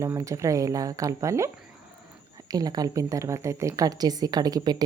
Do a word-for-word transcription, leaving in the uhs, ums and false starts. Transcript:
మంచిగా ఫ్రై అయ్యేలాగా కలపాలి. ఇలా కలిపిన తర్వాత అయితే కట్ చేసి కడిగి పెట్టి.